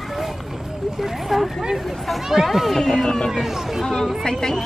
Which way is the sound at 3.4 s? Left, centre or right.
Centre.